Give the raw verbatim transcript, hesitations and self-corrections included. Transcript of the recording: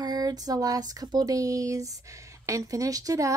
Cards the last couple days and finished it up.